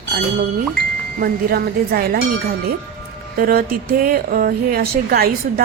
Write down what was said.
आणि मग मी मंदिरामध्ये जायला निघाले. तर तिथे हे असे गाईसुद्धा.